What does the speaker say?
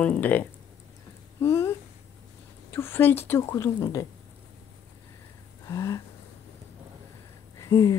Runde. Hm? Du fällst doch runter. Hm?